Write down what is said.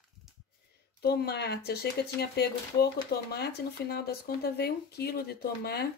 Tomate, achei que eu tinha pego pouco tomate, no final das contas veio 1 quilo de tomate.